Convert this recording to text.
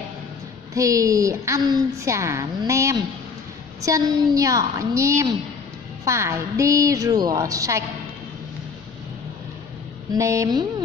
Thì ăn chả nem, chân nhọ nhem, phải đi rửa sạch. Nếm.